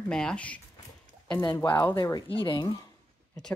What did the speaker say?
Mash. And then while they were eating, I took